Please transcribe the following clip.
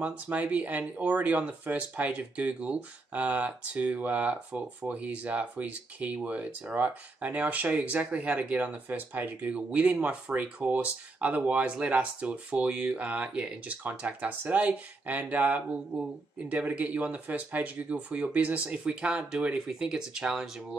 Months maybe, and already on the first page of Google for his keywords. All right, and now I'll show you exactly how to get on the first page of Google within my free course. Otherwise, let us do it for you. Yeah, and just contact us today, and we'll endeavor to get you on the first page of Google for your business. If we can't do it, if we think it's a challenge, then we'll